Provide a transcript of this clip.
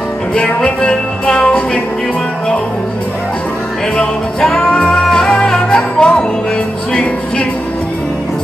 And there and then I'll make you my own. And all the time that morning seems to.